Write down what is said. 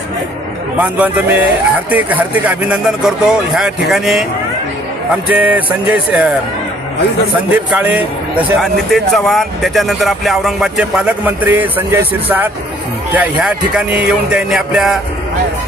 बांधवांचं मी हार्दिक हार्दिक अभिनंदन करतो. ह्या ठिकाणी आमचे संदीप काळे, तसेच नितेश चव्हाण, त्याच्यानंतर आपले औरंगाबादचे पालकमंत्री संजय शिरसाट त्या ह्या ठिकाणी येऊन त्यांनी आपल्या.